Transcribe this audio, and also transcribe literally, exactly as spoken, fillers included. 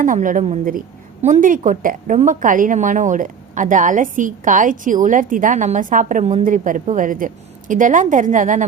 நம்மளோட முந்திரி. முந்திரி கொட்டை ரொம்ப கடினமான ஓடு. அதை அலசி காய்ச்சி உலர்த்தி தான் நம்ம சாப்பிட்ற முந்திரி பருப்பு வருது. இதெல்லாம் தெரிஞ்சாதான்.